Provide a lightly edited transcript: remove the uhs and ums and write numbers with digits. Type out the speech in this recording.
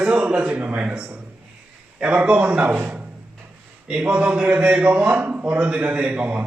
উল্টা চিহ্ন মাইনাস হবে। এবার কমন নাও, এই প্রথম দুইটা থেকে কমন, পরের দুইটা থেকে কমন।